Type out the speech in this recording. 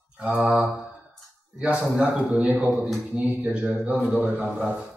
A ja som nakúpil niekoľko tých kníh, keďže veľmi dobre tam brat